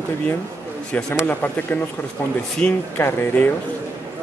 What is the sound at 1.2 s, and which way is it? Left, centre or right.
Speech, left.